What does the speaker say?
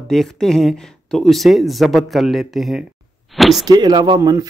देखते हैं तो उसे ज़ब्त कर लेते हैं। इसके अलावा मनफी।